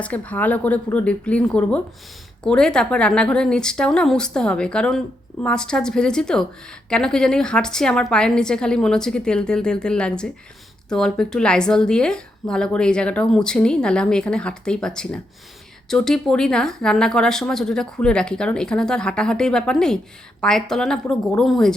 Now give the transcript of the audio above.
আজকে ভালো করে পুরো ডিপ ক্লিন করবো, করে তারপর রান্নাঘরের নিচটাও না মুছতে হবে, কারণ মাছ টাছ ভেজেছি তো, কেন কি জানি হাঁটছি আমার পায়ের নিচে খালি মনে হচ্ছে কি তেল তেল তেল তেল লাগছে। তো অল্প একটু লাইজল দিয়ে ভালো করে এই জায়গাটাও মুছে নিই, নাহলে আমি এখানে হাঁটতেই পারছি না। চটি পরি না রান্না করার সময়, চটিটা খুলে রাখি, কারণ এখানে তো আর হাঁটাহাঁটির ব্যাপার নেই, পায়ের তলা না পুরো গরম হয়ে যায়।